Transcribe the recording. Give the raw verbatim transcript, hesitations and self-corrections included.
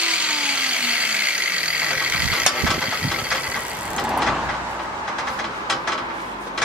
(no speech)